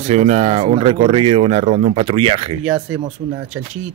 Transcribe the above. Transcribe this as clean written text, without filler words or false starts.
Un recorrido, una ronda, un patrullaje. Y ya hacemos una chanchita.